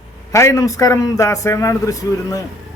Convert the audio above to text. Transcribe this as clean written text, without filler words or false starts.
Hi, നമസ്കാരം. ദാസേനാണ് തൃശ്ശൂരിൽ നിന്ന്.